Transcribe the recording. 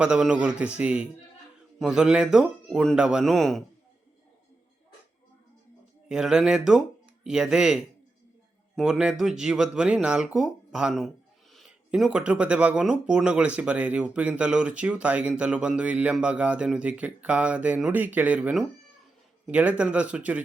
ಪದವನ್ನು ಗುರುತಿಸಿ. ಮೊದಲನೇದು ಉಂಡವನು, ಎರಡನೇದು ಎದೆ, ಮೂರನೇದು ಜೀವಧ್ವನಿ, ನಾಲ್ಕು ಭಾನು. ಇನ್ನು ಕೊಟ್ಟಿರುವ ಪದ್ಯ ಭಾಗವನ್ನು ಪೂರ್ಣಗೊಳಿಸಿ ಬರೆಯಿರಿ. ಉಪ್ಪಿಗಿಂತಲೂ ರುಚಿಯು ತಾಯಿಗಿಂತಲೂ ಬಂಧು ಇಲ್ಲೆಂಬ ಗಾದೆ ನುಡಿ ಕೇಳಿರುವೆನು. ಗೆಳೆತನದ ಶುಚಿ.